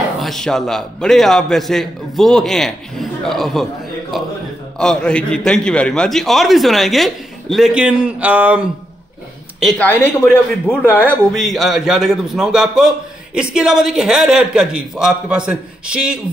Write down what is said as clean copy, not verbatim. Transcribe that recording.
माशाल्लाह, बड़े आप वैसे वो हैं। और जी, thank you very much जी। और भी सुनाएंगे, लेकिन एक आईने को मुझे अभी भूल रहा है, वो भी याद है तो सुनाऊंगा आपको। इसके अलावा देखिए, हेड हेड का जी आपके पास शी।